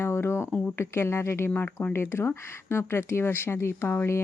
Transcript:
ಅವರು ಊಟಕ್ಕೆಲ್ಲ ರೆಡಿ ಮಾಡ್ಕೊಂಡಿದ್ರು. ನಾವು ಪ್ರತಿ ವರ್ಷ ದೀಪಾವಳಿ.